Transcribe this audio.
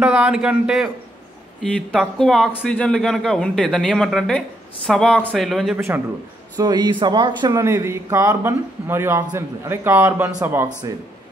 దానికంటే ఈ తక్కువ ఆక్సిజన్లు కనుక ఉంటే దాన్ని ఏమంటారంటే సబాక్సైడ్లు అని చెప్పేసి అంటారు. సో ఈ సబాక్సైడ్ అనేది కార్బన్ మరియు ఆక్సిజన్ అంటే కార్బన్ సబాక్సైడ్.